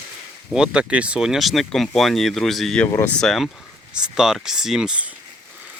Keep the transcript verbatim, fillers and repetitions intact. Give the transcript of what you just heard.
От такий соняшник компанії, друзі, Євросем Старк сім.